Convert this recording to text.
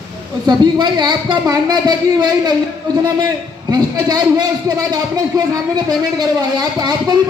तो सभी भाई आपका मानना था कि भाई नल योजना में भ्रष्टाचार हुआ, उसके बाद आपने इसके सामने से पेमेंट करवाया, आपको भी।